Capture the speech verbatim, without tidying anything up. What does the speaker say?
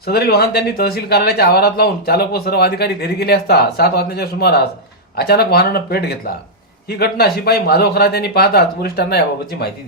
सदरील वाहन त्यांनी तहसील कार्यालयाच्या आवारात लावून चालक व सर्व अधिकारी घरी गेले असता सात वाजण्याच्या सुमारास अचानक वाहनानं पेट घेतला. ही घटना शिपाई माधव खरात यांनी पाहताच वरिष्ठांना याबाबतची माहिती दिली.